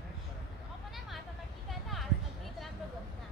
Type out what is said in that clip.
Apa nem álltam meg, kivel te állsz meg hirtelen mögöttem.